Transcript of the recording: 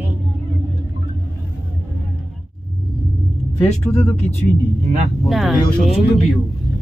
Phase 2-তে তো কিছুই নেই। না, শুধু ভিউ।